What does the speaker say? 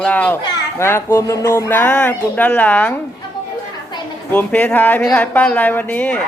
เรา มากลุ่มหนุ่มๆนะ กลุ่มด้านหลัง กลุ่มเพทายเพทายปั้นอะไรวันนี้?